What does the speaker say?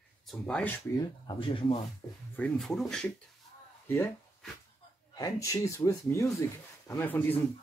Zum Beispiel habe ich ja schon mal vorhin ein Foto geschickt. Hier, Hand Cheese with Music. Haben wir von diesem